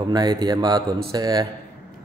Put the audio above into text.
Hôm nay thì em Tuấn sẽ